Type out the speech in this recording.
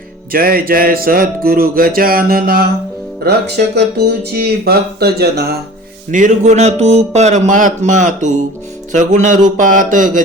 जय जय सद्गुरु गजानना, रक्षक तुची भक्तजना, निर्गुण तू परमात्मा तू, सगुण रूपात.